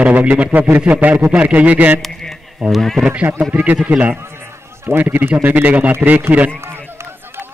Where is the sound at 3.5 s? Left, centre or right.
Right.